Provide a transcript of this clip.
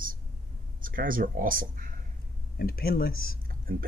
These guys are awesome. And pinless.